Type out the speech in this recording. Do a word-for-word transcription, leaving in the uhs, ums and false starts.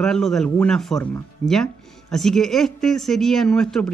De alguna forma, ¿ya? Así que este sería nuestro